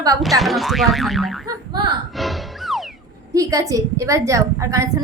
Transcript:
বাবু টাকা নষ্ট করার ধান্দা। মা ঠিক আছে, এবার যাও আর কানের সামনে।